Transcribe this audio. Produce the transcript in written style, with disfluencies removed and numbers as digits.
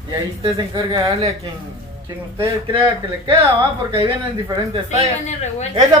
Y ahí usted se encarga de darle a quien usted crea que le queda, ¿va? Porque ahí vienen diferentes tallas. Sí, viene revuelta. Esa